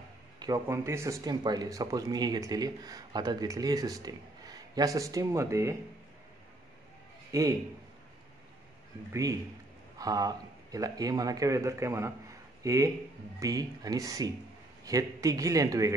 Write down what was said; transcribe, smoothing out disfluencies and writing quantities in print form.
किंवा कोणतीही सिस्टीम पाहिली, सपोज मी ही घेतलेली, हातात घेतलेली ही सिस्टीम, या सिस्टीममध्ये ए बी, हा याला ए म्हणा किंवा वेदर काय म्हणा, ए बी आणि सी हे तिघी लेंथ वेगळे.